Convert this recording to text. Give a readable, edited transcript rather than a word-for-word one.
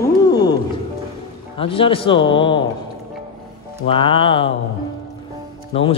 아주 잘했어. 와우. 너무.